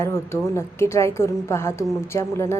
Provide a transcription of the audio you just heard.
होतो. नक्की ट्राय करून पहा, तुमच्या मुलांना.